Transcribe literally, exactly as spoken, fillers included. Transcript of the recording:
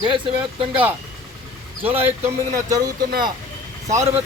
దేశవ్యాప్తంగా జూలై తొమ్మిదిన జరుగుతున్న సార్వత్రిక.